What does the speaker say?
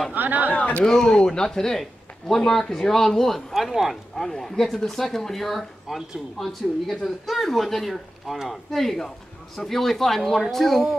On on. No, not today. One mark is you're on one. On one. On one. You get to the second one, you're on two. On two. You get to the third one, then you're on on. There you go. So if you only find one or two,